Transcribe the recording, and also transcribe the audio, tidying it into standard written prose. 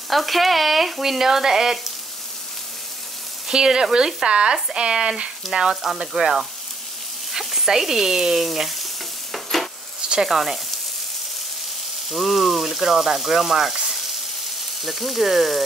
Okay, we know that it heated up really fast and now it's on the grill. How exciting! Let's check on it. Ooh, look at all that grill marks. Looking good.